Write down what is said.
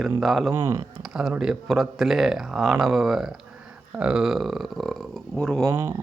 இருந்தாலும் அதனுடைய புறத்திலே ஆணவ உருவம்.